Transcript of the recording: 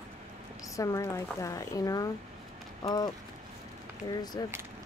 Somewhere like that, you know? Oh, there's a